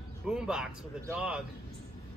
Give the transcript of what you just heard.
Boombox with a dog.